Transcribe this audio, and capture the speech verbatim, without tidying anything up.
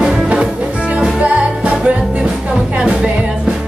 My windshield right, my breath, it was coming kind of fast.